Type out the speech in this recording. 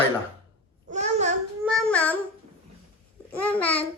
Mama, mama, mama.